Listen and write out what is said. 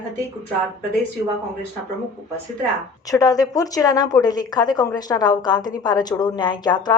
હતી. ગુજરાત પ્રદેશ યુવા કોંગ્રેસના પ્રમુખ ઉપસ્થિત રહ્યા. છોટાઉદેપુર જિલ્લાના બોડેલી ખાતે કોંગ્રેસના રાહુલ ગાંધીની ભારત જોડો ન્યાય યાત્રા.